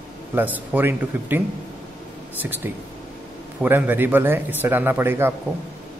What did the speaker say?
Plus 4 into 15 60। 4m variable है, इस side आना पड़ेगा आपको।